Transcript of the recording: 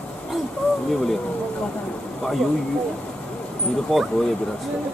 厉不厉害？把鱿鱼，你的爆头也给他吃。